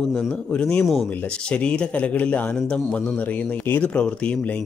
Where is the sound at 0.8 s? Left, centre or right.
Centre.